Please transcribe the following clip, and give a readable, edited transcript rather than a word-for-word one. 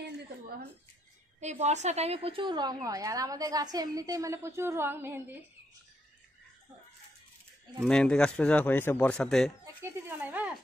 মেহেন্দি তুলবো এখন। এই বর্ষা টাইমে প্রচুর রং হয়, আর আমাদের গাছে এমনিতেই মানে প্রচুর রং মেহেন্দির। মেহেন্দি গাছটা যা হয়েছে বর্ষাতে। কেটে দিও না এবার।